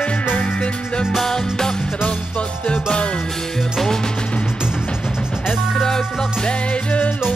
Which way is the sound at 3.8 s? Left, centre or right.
Centre.